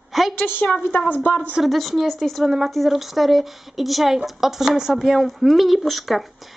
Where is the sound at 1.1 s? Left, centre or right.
Left.